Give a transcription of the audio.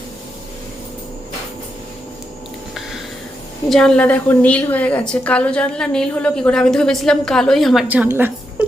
জানলা দেখো নীল হয়ে গেছে। কালো জানলা নীল হলো কি করে? আমি তো ভেবেছিলাম কালোই আমার জানলা।